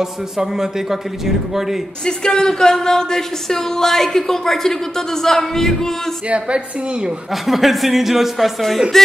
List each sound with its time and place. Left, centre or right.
0.0 s a man's voice: centre
2.0 s speech: centre
6.2 s a woman's voice: right
7.4 s speech: centre